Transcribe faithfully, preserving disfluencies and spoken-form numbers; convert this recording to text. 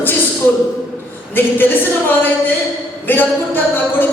మంచి స్కూల్. నీకు తెలిసిన వారైతే మీరు అనుకుంటారు, నా కొడుకు.